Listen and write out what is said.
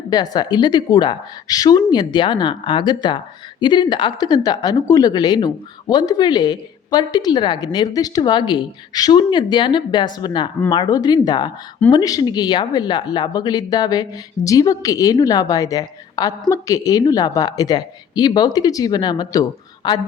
ಅಭ್ಯಾಸ ಇಲ್ಲದೆ ಕೂಡ ಶೂನ್ಯ ಧ್ಯಾನ ಆಗುತ್ತಾ? ಇದರಿಂದ ಆಗ್ತಕ್ಕಂಥ ಅನುಕೂಲಗಳೇನು? ಒಂದು ವೇಳೆ ಪರ್ಟಿಕ್ಯುಲರ್ ಆಗಿ, ನಿರ್ದಿಷ್ಟವಾಗಿ ಶೂನ್ಯ ಧ್ಯಾನಾಭ್ಯಾಸವನ್ನು ಮಾಡೋದ್ರಿಂದ ಮನುಷ್ಯನಿಗೆ ಯಾವೆಲ್ಲ ಲಾಭಗಳಿದ್ದಾವೆ? ಜೀವಕ್ಕೆ ಏನು ಲಾಭ ಇದೆ? ಆತ್ಮಕ್ಕೆ ಏನು ಲಾಭ ಇದೆ? ಈ ಭೌತಿಕ ಜೀವನ ಮತ್ತು